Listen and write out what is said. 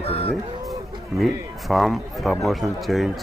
Me form promotion.